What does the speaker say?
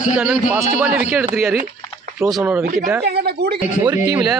அண்ணன் ஃபர்ஸ்ட் பால்ல விக்கெட் எடுத்துருக்காரு. ரோசனோட விக்கெட்டை. ஒரு டீமில்.